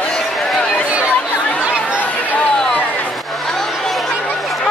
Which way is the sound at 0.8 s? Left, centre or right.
Right.